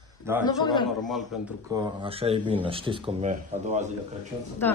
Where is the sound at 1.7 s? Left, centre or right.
Centre.